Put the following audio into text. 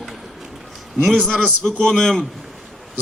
Ми зараз виконуємо.